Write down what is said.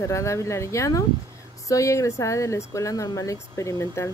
Ávila Arellano. Soy egresada de la Escuela Normal Experimental.